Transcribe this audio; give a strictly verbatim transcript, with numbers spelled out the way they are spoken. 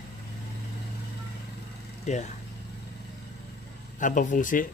Ya. Apa fungsi?